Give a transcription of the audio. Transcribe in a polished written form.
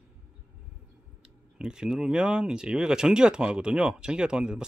이렇게 누르면 이제 여기가 전기가 통하거든요. 전기가 통하는데 뭐.